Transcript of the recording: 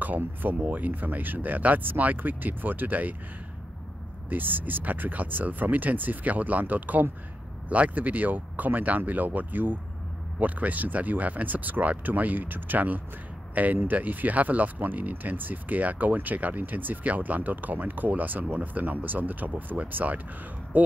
For more information there. That's my quick tip for today. This is Patrick Hutzel from intensivecarehotline.com. Like the video, comment down below what questions that you have, and subscribe to my YouTube channel. And if you have a loved one in intensive care, go and check out intensivecarehotline.com and call us on one of the numbers on the top of the website.